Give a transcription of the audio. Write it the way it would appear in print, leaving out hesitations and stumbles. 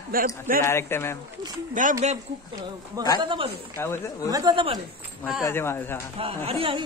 Director ma'am. Ma'am, ma'am खूप महत्वाचा माणूस. काय बोलतो? महत्वाचा माणूस. महत्वाचे माणूस, हा. हा, आणि.